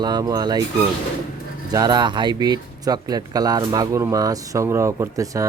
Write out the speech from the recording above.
আসসালামু আলাইকুম। যারা hybrid chocolate colour মাগুর মাছ সংগ্রহ করতে চান।